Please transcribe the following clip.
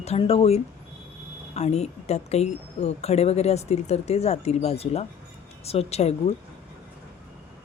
थंड होईल आणि त्यात काही खडे वगैरे असतील तर ते जातील बाजूला. स्वच्छ आहे गूळ.